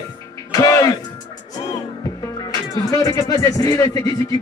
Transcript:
2, 1. Os mano quer fazer trilha, você disse que.